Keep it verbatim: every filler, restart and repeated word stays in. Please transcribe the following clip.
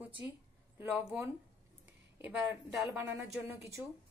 কুচি, লবণ। এবার ডাল বানানোর জন্য কিছু।